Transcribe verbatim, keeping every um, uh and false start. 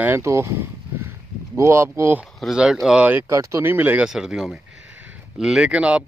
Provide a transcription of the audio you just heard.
तो वो आपको रिज़ल्ट एक कट तो नहीं मिलेगा सर्दियों में, लेकिन आप।